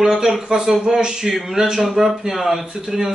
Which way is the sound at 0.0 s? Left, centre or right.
Centre.